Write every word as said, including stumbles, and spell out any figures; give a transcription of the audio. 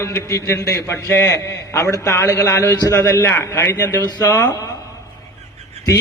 കിട്ടിയിട്ടുണ്ട്. പക്ഷേ അവിടുത്തെ ആളുകൾ ആലോചിച്ചത് അതല്ല. കഴിഞ്ഞ ദിവസം.